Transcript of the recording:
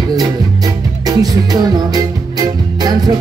Kisu Tonok.